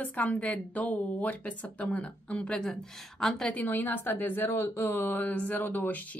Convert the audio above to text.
Cam de 2 ori pe săptămână în prezent. Am tretinoina asta de 0,25.